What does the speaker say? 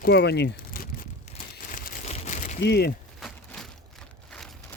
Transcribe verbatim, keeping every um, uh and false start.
Ковані. І.